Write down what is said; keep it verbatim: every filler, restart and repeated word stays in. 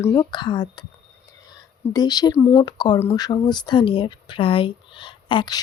খাত। দেশের মোট কর্মসংস্থানের প্রায় একশো।